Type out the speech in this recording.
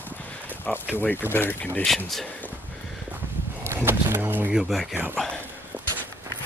Opt to wait for better conditions. Let you know when we go back out.